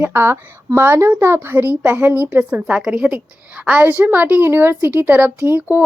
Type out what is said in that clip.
આ માનવતાભરી પહેલની પ્રશંસા કરી હતી. આયોજન માટે યુનિવર્સિટી તરફથી.